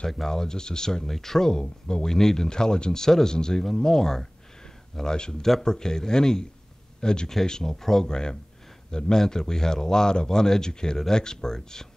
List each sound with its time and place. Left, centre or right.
0.3 s speech: centre
1.0 s speech: centre
1.5 s speech: left
2.0 s speech: centre
8.1 s speech: left